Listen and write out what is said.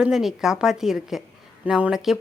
நீ காப்பாற்றி இருக்க. நான் உனக்கு.